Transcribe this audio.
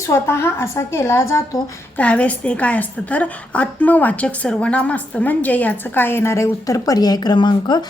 स्वतः असा केला जातो त्यावेळेस ते काय असतं तर आत्मवाचक सर्वनाम असतं. म्हणजे याचं काय येणार आहे उत्तर? पर्याय क्रमांक.